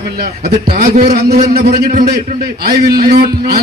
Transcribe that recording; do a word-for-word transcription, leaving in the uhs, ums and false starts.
അത് ടാഗോർ അന്ന് തന്നെ പറഞ്ഞിട്ടുണ്ട്, "I will not."